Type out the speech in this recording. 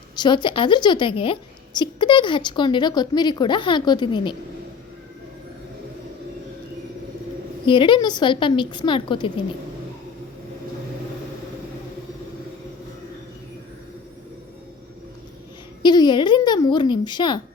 ಅದ್ರ ಜೊತೆಗೆ ಚಿಕ್ಕದಾಗಿ ಹಚ್ಕೊಂಡಿರೋ ಕೊತ್ತಂಬರಿ ಕೂಡ ಹಾಕೋತಿದ್ದೀನಿ. ಎರಡನ್ನು ಸ್ವಲ್ಪ ಮಿಕ್ಸ್ ಮಾಡ್ಕೋತಿದ್ದೀನಿ. ಇದು 2ರಿಂದ 3 ನಿಮಿಷ.